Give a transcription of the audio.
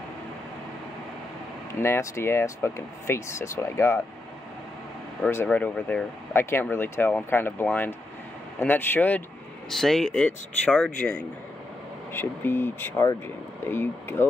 Nasty ass fucking face, that's what I got. Or is it right over there? I can't really tell, I'm kind of blind. And that should say it's charging. Should be charging. There you go.